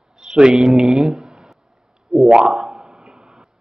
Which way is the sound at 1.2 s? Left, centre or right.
Right.